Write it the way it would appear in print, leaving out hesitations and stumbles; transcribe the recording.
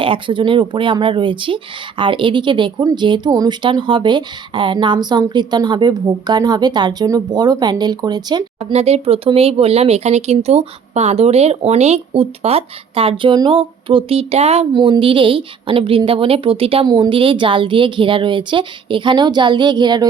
100 জনের ওপরে আমরা রয়েছি। আর এদিকে দেখুন, যেহেতু অনুষ্ঠান হবে, নাম সংকীর্তন হবে, ভোগগান হবে, তার জন্য বড় প্যান্ডেল করেছেন। আপনাদের প্রথমেই বললাম, এখানে কিন্তু বাঁদরের অনেক উৎপাত, তার জন্য প্রতিটা মন্দিরেই, মানে বৃন্দাবনে প্রতিটা মন্দিরেই জাল দিয়ে ঘেরা রয়েছে। এখানেও জাল দিয়ে ঘেরা রয়েছে।